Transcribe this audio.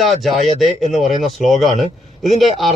ജായതേ എന്ന് പറയുന്ന ശ്ലോകമാണ്. ഇതിന്റെ.